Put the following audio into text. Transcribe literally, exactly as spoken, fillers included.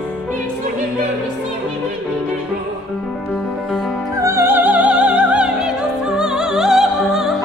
急いで急いで逃げよう。神の様。